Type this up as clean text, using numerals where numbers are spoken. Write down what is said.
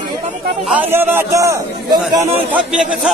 आजबाट एउटा नाम थपिएको छ।